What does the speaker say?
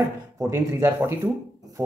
14 3 are 42,